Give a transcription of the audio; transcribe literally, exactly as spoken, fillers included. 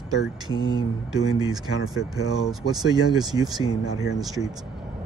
thirteen doing these counterfeit pills. What's the youngest you've seen out here in the streets?